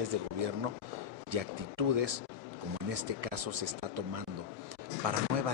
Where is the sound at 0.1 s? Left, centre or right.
Right.